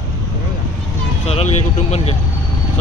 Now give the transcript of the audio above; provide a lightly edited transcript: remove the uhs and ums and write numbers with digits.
सरळ घे, कुठून पण घे.